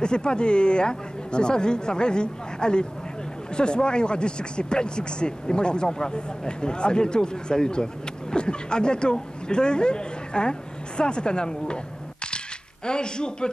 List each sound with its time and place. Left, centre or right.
0.0 s speech: left